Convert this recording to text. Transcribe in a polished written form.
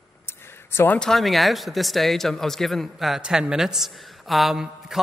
So I'm timing out at this stage. I was given 10 minutes.